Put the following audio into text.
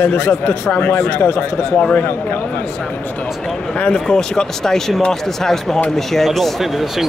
Then there's the tramway which goes off to the quarry. And of course you've got the station master's house behind the sheds. I don't think there's a single.